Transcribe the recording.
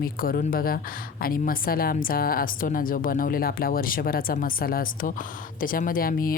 करून बघा. आणि मसाला आमचा असतो ना, जो बनवलेला आपला वर्षभराचा मसाला असतो, त्याच्यामध्ये आम्ही.